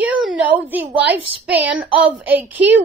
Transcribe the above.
You know the lifespan of a kiwi?